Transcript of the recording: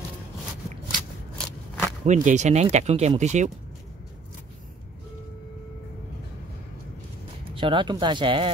Quý anh chị sẽ nén chặt xuống cho em một tí xíu. Sau đó chúng ta sẽ